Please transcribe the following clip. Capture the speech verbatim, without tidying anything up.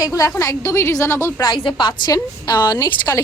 এগুলো এখন একদমই রিজনেবল প্রাইসে পাচ্ছেন। নেক্সট।